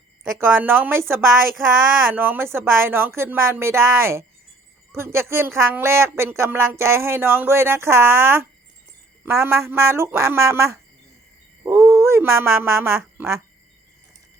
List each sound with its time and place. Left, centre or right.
0.3 s speech: centre
11.6 s a sound: centre
12.4 s speech: centre
13.0 s quack: centre